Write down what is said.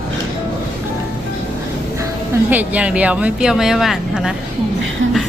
มันเผ็ดอย่างเดียวไม่เปรี้ยวไม่หวานค่ะนะ